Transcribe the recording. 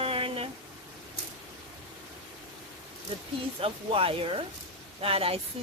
Turn the piece of wire that I